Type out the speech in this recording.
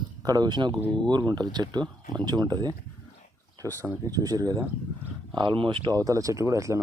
ఇక్కడ చూసినా ఊరుగా ఉంటుంది చెట్టు, మంచిగా ఉంటుంది చూస్తానికి. చూసిరు కదా, ఆల్మోస్ట్ అవతల చెట్టు కూడా అట్లనే.